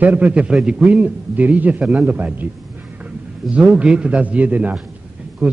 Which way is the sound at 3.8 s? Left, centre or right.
Centre.